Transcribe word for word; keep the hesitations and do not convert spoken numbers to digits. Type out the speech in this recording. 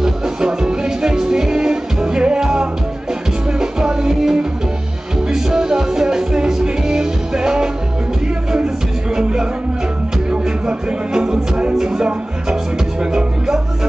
Es war so richtig deep, yeah, ich bin verliebt. Wie schön, dass es dich gibt, denn mit dir fühlt es sich gut an. Komm, wir verbringen unsere Zeit zusammen. Hab schon nicht mehr dran geglaubt, dass